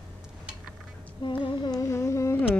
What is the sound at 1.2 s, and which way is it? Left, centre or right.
Humming, left.